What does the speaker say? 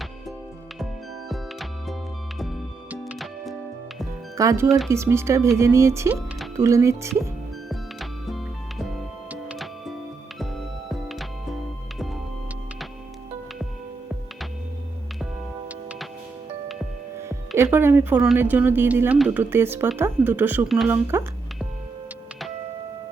কাজু আর কিশমিশটা ভেজে নিয়েছি, তুলে নিচ্ছি। এরপর আমি ফোড়নের জন্য দিয়ে দিলাম দুটো তেজপাতা, দুটো শুকনো লঙ্কা।